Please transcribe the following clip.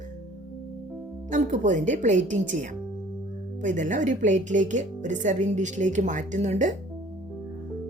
നമുക്കിപ്പോൾ ഇതിന്റെ പ്ലേറ്റിംഗ് ചെയ്യാം. അപ്പോൾ ഇതെല്ലാം ഒരു പ്ലേറ്റിലേക്ക്, ഒരു സെർവിങ് ഡിഷിലേക്ക് മാറ്റുന്നുണ്ട്.